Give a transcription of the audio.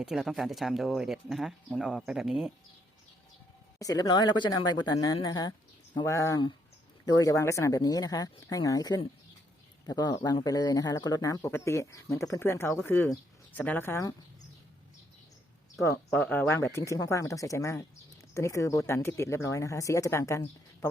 ที่เราต้องการจะชำโดยเด็ดนะคะ หมุนออกไปแบบนี้ เสร็จเรียบร้อยเราก็จะนำใบโบตันนั้นนะคะ มาวาง โดยจะวางลักษณะแบบนี้นะคะ ให้หงายขึ้น แล้วก็วางลงไปเลยนะคะ แล้วก็รดน้ำปกติเหมือนกับเพื่อนๆเขาก็คือสัปดาห์ละครั้ง ก็วางแบบทิ้งๆขว้างๆไม่ต้องใส่ใจมาก ตัวนี้คือโบตันที่ติดเรียบร้อยนะคะ สีอาจจะต่างกันเพราะ